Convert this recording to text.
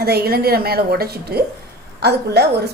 அந்த இளநீரை மேலே உடச்சிட்டு அதுக்குள்ளே ஒரு